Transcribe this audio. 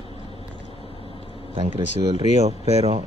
Tan crecido el río, pero